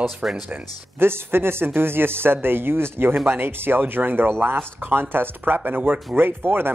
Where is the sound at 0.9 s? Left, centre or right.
Right.